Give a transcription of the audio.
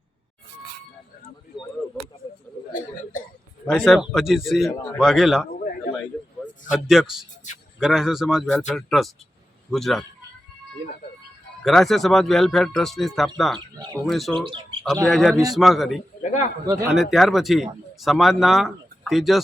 ભાઈ સાહેબ અજીતસિંહ વાઘેલા, અધ્યક્ષ, ગરાસિયા સમાજ વેલફેર ટ્રસ્ટ, ગુજરાત. ગરાસિયા સમાજ વેલફેર ટ્રસ્ટની સ્થાપના 2020માં કરી અને ત્યાર પછી સમાજના તેજસ.